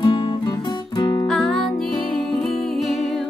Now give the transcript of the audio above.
I kneel.